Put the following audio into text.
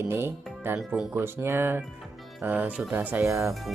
Ini dan bungkusnya sudah saya